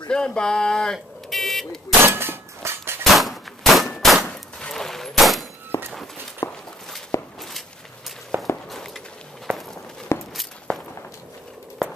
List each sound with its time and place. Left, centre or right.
0.1 s speech: centre
0.9 s buzzer: centre
2.0 s a sound: right
3.0 s gunshot: centre
4.3 s fusillade: centre
5.7 s walk: left
8.3 s walk: right
8.6 s walk: centre
10.1 s walk: left